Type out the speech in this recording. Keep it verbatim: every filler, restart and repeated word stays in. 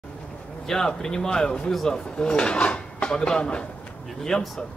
Я принимаю вызов у Богдана Емца.